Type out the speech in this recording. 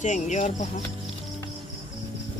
Cheng yor po ha.